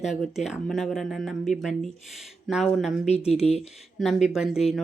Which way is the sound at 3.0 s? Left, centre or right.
Left.